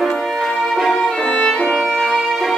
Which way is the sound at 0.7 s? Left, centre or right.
Centre.